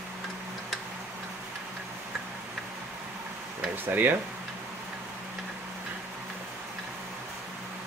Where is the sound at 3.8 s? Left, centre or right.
Right.